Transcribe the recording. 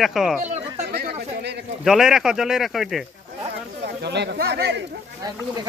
ରାଖ। ଜଲେଇ ରାଖ, ଜଲେଇ ରାଖ ଏଇଠି।